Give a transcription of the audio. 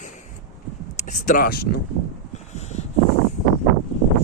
Страшно.